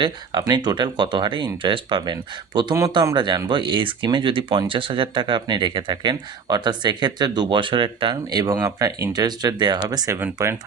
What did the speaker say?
আপনি টোটাল কত হারে ইন্টারেস্ট পাবেন। প্রথমত আমরা জানবো, এই স্কিমে যদি 50,000 টাকা আপনি রেখে থাকেন, অর্থাৎ সেক্ষেত্রে 2 বছরের টার্ম এবং আপনার ইন্টারেস্ট রেট দেওয়া হবে 7.